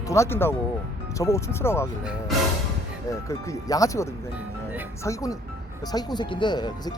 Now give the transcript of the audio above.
돈 아낀다고 저보고 춤추라고 하길래, 예, 그 양아치거든요, 선생님. 사기꾼 새끼인데 그 새끼.